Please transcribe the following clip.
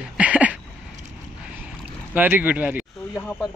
Very good, very. तो यहाँ पर।